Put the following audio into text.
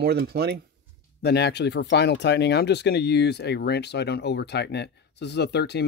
More than plenty. Then actually for final tightening, I'm just going to use a wrench so I don't over tighten it. So this is a 13